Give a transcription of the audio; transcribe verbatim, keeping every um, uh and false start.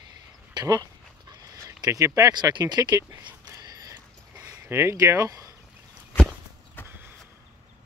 Come on. Take it back so I can kick it. There you go.